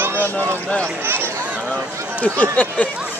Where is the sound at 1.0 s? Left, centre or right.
Right.